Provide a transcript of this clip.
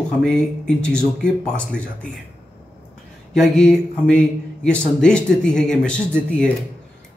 हमें इन चीज़ों के पास ले जाती है, या ये हमें ये संदेश देती है, ये मैसेज देती है।